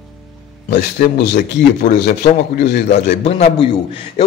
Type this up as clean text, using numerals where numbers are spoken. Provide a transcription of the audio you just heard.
Nós temos aqui, por exemplo, só uma curiosidade aí, Banabuiú.